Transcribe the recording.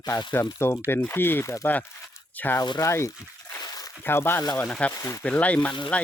ป่าเสื่อมโทรมเป็นที่แบบว่า ชาวไร่ ชาวบ้านเราอะนะครับปลูกเป็นไร่มันไร่